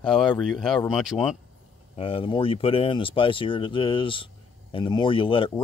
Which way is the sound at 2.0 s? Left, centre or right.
Left.